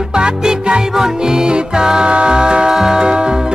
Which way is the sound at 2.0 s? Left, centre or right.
Right.